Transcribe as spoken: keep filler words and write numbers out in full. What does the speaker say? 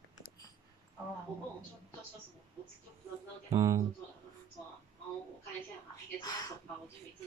哦。嗯。